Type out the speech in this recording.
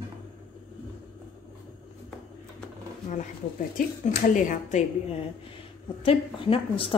Voilà حبوباتي، نخليها طيب وحنا.